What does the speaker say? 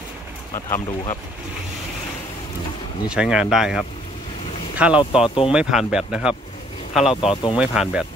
มาทำดูครับ นี่ใช้งานได้ครับ ถ้าเราต่อตรงไม่ผ่านแบตนะครับ ถ้าเราต่อตรงไม่ผ่านแบต